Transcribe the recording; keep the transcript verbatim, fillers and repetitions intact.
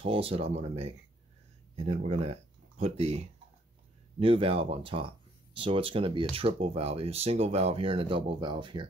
Holes that I'm gonna make, and then we're gonna put the new valve on top. So it's gonna be a triple valve, a single valve here and a double valve here.